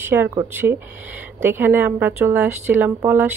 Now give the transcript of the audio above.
Share করছি। তো এখানে আমরা চলে আসছিলাম পলাশ।